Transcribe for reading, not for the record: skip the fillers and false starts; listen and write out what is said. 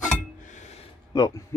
Look,